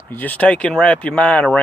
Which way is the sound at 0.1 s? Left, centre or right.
Left.